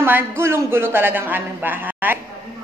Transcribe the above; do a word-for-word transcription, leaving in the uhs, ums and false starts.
Naman, gulong-gulo talagang aming bahay.